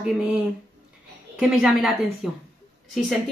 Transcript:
Que me llame la atención. Si sentís